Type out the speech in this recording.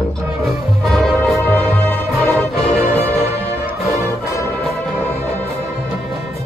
(no speech)